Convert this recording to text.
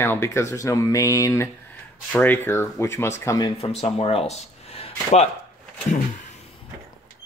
Because there's no main breaker, which must come in from somewhere else. But